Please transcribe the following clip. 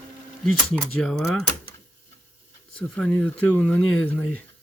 Licznik działa. Cofanie do tyłu no nie jest.